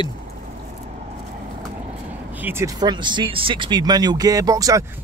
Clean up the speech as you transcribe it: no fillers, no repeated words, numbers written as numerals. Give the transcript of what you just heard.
Heated front seat, 6-speed manual gearbox.